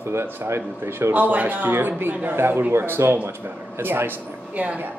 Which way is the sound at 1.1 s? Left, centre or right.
Right.